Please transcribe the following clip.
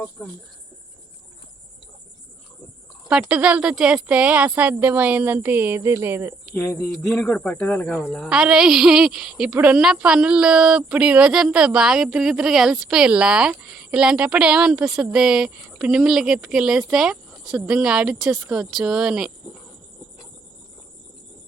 పట్టుదలతో చేస్తే అసాధ్యమైందంటే ఏదీ లేదు. ఏది దీనికి కూడా పట్టుదల కావాలా? అరే ఇప్పుడున్న పనులు ఇప్పుడు ఈ రోజంతా బాగా తిరిగి తిరిగి అలసిపోయిల్లా. ఇలాంటప్పుడు ఏమనిపిస్తుంది, పిండి మిల్లుకి ఎత్తుకెళ్ళేస్తే శుద్ధంగా ఆడిచ్చేసుకోవచ్చు అని.